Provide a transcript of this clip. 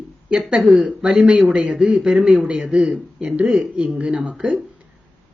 எத்தகு வலிமையுடையது, பெருமையுடையது என்று இங்கு நமக்கு.